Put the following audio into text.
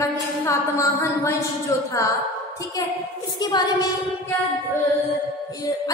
सातवाहन वंश जो था, ठीक है, इसके बारे में क्या।